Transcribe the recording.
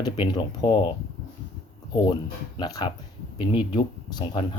จะเป็นหลวงพ่อ โอนนะครับ เป็นมีดยุค